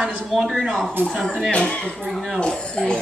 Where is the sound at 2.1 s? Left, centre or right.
Centre.